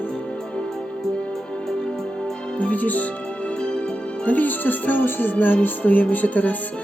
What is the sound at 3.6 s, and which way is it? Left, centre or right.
Music, left.